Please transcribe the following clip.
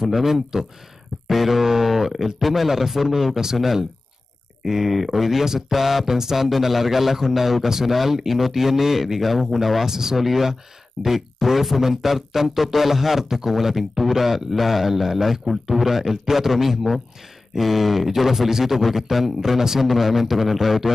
Fundamento, pero el tema de la reforma educacional, hoy día se está pensando en alargar la jornada educacional y no tiene, digamos, una base sólida de poder fomentar tanto todas las artes como la pintura, la escultura, el teatro mismo. Yo los felicito porque están renaciendo nuevamente con el radioteatro.